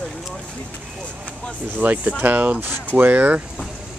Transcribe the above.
This is like the town square.